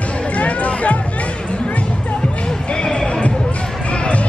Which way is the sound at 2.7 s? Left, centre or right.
Centre.